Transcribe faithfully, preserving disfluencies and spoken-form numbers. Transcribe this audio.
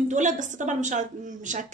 دولت، بس طبعا مش مش.